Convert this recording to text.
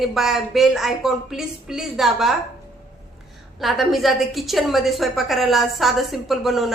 Bell icon please please दाबा. आता मी जाते किचनमध्ये स्वयंपाक करायला. साधं सिंपल बनवणार.